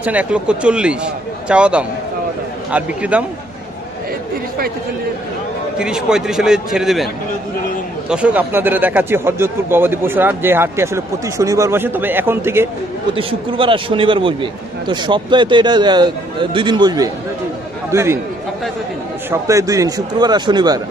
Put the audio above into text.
1,40,000 চাওয়া দাম, আর বিক্রি দাম 30-35 হলে ছেড়ে দেবেন। দর্শক, আপনাদের দেখাচ্ছি হযরতপুর গবাদি পশুর হাট, যে হাটটি আসলে প্রতি শনিবার বসে, তবে এখন থেকে প্রতি শুক্রবার আর শনিবার বসবে। তো সপ্তাহে তো এটা দুই দিন বসবে, দুই দিন, সপ্তাহে দুই দিন, শুক্রবার আর শনিবার।